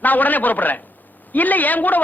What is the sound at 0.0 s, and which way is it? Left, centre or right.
A man's voice, left.